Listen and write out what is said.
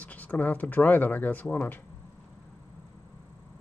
It's just going to have to dry then, I guess, won't it?